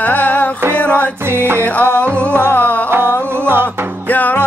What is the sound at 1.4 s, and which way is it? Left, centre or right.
Music, right.